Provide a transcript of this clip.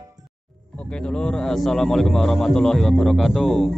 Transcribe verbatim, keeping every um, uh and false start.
Oke dulur, assalamualaikum warahmatullahi wabarakatuh.